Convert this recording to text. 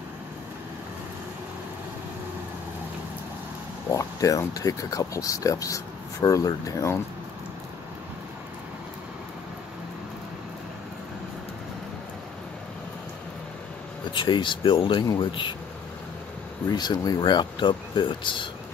Walk down, take a couple steps further down. The Chase Building, which recently wrapped up its